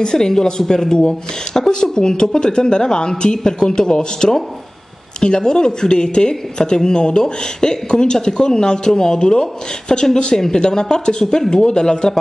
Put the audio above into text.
Inserendo la Superduo. A questo punto potrete andare avanti per conto vostro. Il lavoro lo chiudete, fate un nodo e cominciate con un altro modulo, facendo sempre da una parte Superduo, dall'altra